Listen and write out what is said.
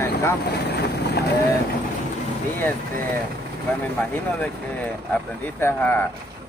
En el campo. Sí, pues me imagino de que aprendiste a